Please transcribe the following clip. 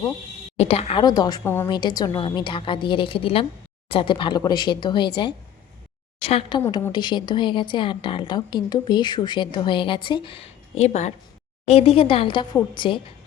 এটা আরও 10-15 মিনিটের জন্য আমি ঢাকা দিয়ে রেখে দিলাম, যাতে ভালো করে সেদ্ধ হয়ে যায়। শাকটা মোটামুটি সেদ্ধ হয়ে গেছে আর ডালটাও কিন্তু বেশ সুসেদ্ধ হয়ে গেছে। এবার এদিকে ডালটা ফুটছে।